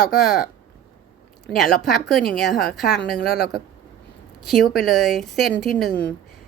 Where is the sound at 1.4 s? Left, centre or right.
Centre.